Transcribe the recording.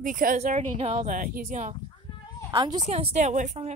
Because I already know that he's gonna. I'm just gonna stay away from him.